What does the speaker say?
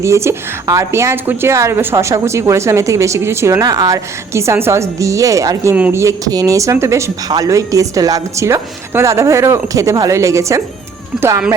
দিয়েছি। আর পেঁয়াজ কুচি আর শসা কুচি করেছিলাম, এর থেকে বেশি কিছু ছিল না। আর কিষান সস দিয়ে আর কি মুড়িয়ে খেয়ে নিয়েছিলাম, তো বেশ ভালোই টেস্ট লাগছিল। তোমার দাদাভাইয়েরও খেতে ভালোই লেগেছে। তো আমরা